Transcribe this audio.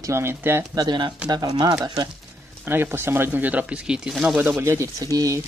Ultimamente, datevi una calmata, cioè non è che possiamo raggiungere troppi iscritti, sennò poi dopo gli haters chi